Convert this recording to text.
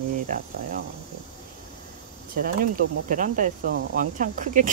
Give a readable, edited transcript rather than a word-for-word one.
아니라서요. 제라늄도 뭐 베란다에서 왕창 크게.